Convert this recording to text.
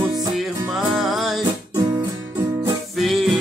Ser mais.